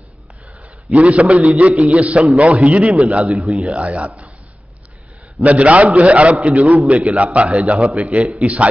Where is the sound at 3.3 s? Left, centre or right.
Centre.